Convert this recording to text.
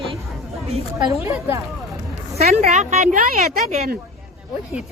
ไปโรงเรียนจ้ะ เส้นราคันย้อยตะเด่น โอ้ยขีด